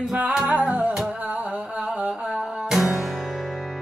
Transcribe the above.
By.